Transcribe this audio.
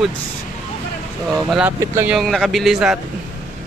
Foods. So malapit lang yung nakabili sa.